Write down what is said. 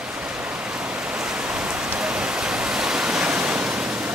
(no speech)